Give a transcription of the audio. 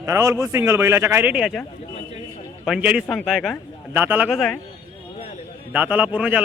तर राहुल भाऊ, सिंगल बैलाच्या काय रेट आहे याच्या? 45 सांगताय का? दाताला कसं आहे? दाताला पूर्ण झाला.